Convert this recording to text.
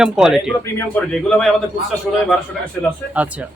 Quality. এগুলো premium quality. এগুলো ভাই আমাদের খুচরা শোরুমে 1200 টাকা সেল আছে। আচ্ছা।